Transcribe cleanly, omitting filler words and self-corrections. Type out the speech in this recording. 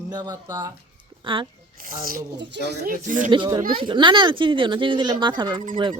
পাতা আর আর লবণ। বেশি করে, বেশি করে। না না, চিনি দিও না, চিনি দিলে মাথা ঘুরাইবো।